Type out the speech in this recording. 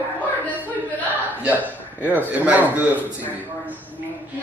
Yes. Yes. It makes good for TV.